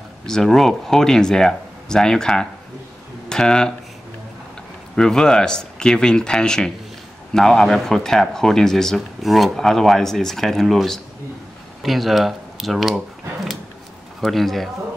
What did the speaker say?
The rope holding there, then you can turn reverse, giving tension. Now I will put tap holding this rope, otherwise it's getting loose. Holding the rope, holding there.